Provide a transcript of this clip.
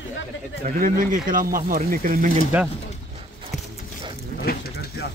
هجيب المنجل كده ام أحمد، وريني كده المنجل ده.